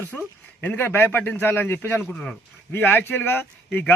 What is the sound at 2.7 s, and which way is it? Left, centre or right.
Speech, left.